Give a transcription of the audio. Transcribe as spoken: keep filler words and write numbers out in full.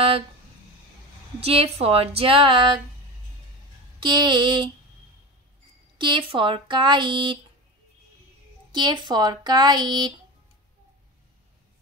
J for jug. K, K for kite, K for kite.